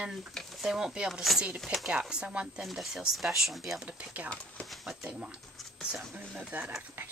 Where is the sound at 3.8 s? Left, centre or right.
Right.